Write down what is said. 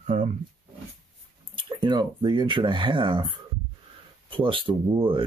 You know, the inch and a half plus the wood.